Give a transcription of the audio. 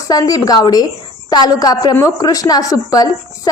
संदीप गावडे, तालुका प्रमुख कृष्णा सुप्पल.